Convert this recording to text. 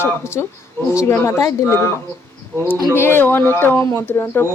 সব কিছু শিবের মাথায় ঢেলে দিল। দিয়ে অনেকটা মন্ত্র।